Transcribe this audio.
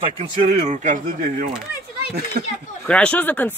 Так консервирую каждый день, ё. Хорошо.